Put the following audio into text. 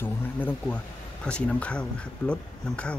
สูงนะไม่ต้องกลัวภาษีนำเข้านะครับรถนำเข้า